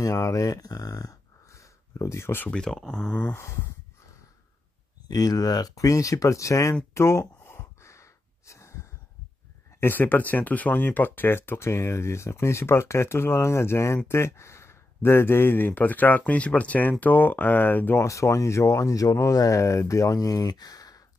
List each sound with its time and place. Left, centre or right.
0.0 s speech: left
2.5 s speech: centre
5.0 s a sound: left
9.8 s speech: left
18.0 s speech: left